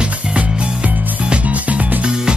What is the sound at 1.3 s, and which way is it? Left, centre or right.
Music, right.